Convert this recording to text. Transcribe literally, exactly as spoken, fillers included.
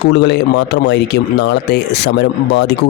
സ്കൂളുകളെ മാത്രമായിരിക്കും നാളത്തെ സമരം ബാധിക്കുക.